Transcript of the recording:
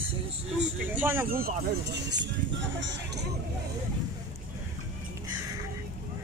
都剩翻一碗飯喺度。